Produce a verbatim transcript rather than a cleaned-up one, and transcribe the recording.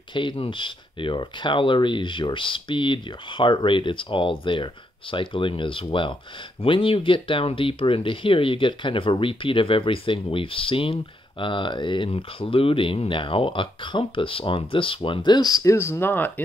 Cadence, your calories, your speed, your heart rate, it's all there. Cycling as well. When you get down deeper into here, you get kind of a repeat of everything we've seen, uh, including now a compass on this one. This is not